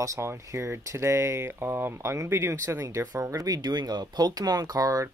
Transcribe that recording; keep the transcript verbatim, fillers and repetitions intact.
On here today. Um, I'm gonna be doing something different. We're gonna be doing a Pokemon card.